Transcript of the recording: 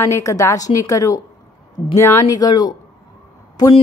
ಅನೇಕ ದಾರ್ಶನಿಕರು, ಜ್ಞಾನಿಗಳು, ಪುಣ್ಯ.